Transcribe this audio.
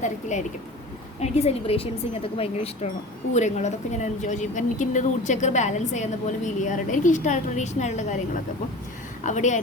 തിരക്കിലായിരിക്കും. എനിക്ക് സെലിബ്രേഷൻസ് ഇങ്ങനത്തൊക്കെ ഭയങ്കര ഇഷ്ടമാണ്. പൂരങ്ങൾ അതൊക്കെ ഞാൻ എൻജോയ് ചെയ്യും. കാരണം എനിക്ക് എന്റെ റൂട്ട് ചക്ര ബാലൻസ് ചെയ്യുന്ന പോലെ ഫീൽ ചെയ്യാറുണ്ട്. എനിക്കിഷ്ടമാണ് ട്രഡീഷണൽ ആയിട്ടുള്ള കാര്യങ്ങളൊക്കെ. അപ്പോൾ അവിടെ.